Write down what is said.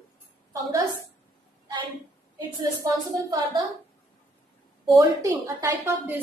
Fungus, and it's responsible for the bolting, a type of